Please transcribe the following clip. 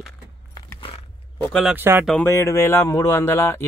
1,97,300.